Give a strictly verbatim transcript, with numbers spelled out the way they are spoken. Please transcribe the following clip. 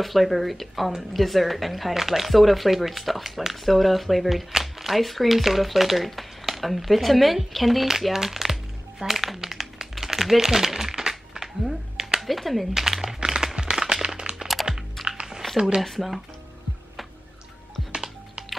Flavored um dessert and kind of like soda flavored stuff, like soda flavored ice cream, soda flavored um vitamin candy, candy yeah. Vitamin. Vitamin. Huh? Vitamin. Soda smell.